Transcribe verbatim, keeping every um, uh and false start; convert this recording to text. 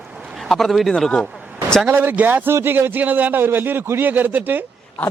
അപ്പുറത്ത് വീട്ടിൽ നിന്ന് എടുക്കുമോ? ചങ്ങളെ ഇവർ ഗ്യാസ് കുറ്റിയൊക്കെ വെച്ചിരിക്കണത് വേണ്ട, ഒരു വലിയൊരു കുഴിയൊക്കെ എടുത്തിട്ട്.